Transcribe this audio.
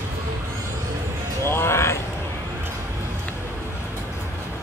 โอ้ย